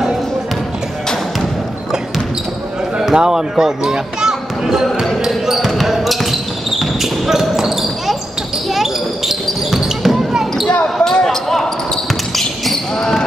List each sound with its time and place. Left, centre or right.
3.0 s speech: centre
5.7 s basketball bounce: centre
10.8 s basketball bounce: left
11.2 s basketball bounce: centre